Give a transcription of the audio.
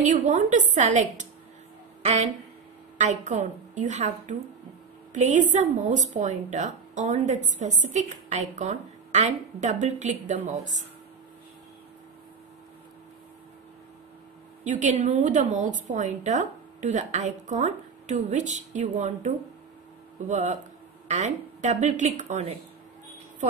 When you want to select an icon, you have to place the mouse pointer on that specific icon and double click the mouse. You can move the mouse pointer to the icon to which you want to work and double click on it. For